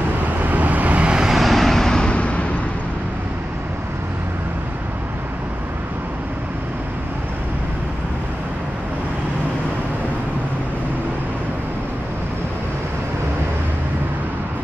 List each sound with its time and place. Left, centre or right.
0.4 s vehicle: right
1.2 s vehicle: centre; by 2.4 s left